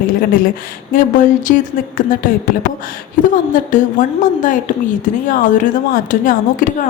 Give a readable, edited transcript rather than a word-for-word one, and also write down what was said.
കണ്ടില്ലേ, ഇങ്ങനെ ബൾജ് ചെയ്ത് നിൽക്കുന്ന ടൈപ്പിൽ. അപ്പോൾ ഇത് വന്നിട്ട് 1 മന്തായിട്ടും ഇതിന് യാതൊരുവിധ മാറ്റവും ഞാൻ നോക്കിയിട്ട് കാണാൻ.